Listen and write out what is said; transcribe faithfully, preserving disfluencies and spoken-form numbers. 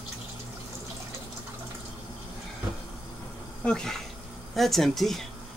Okay, that's empty.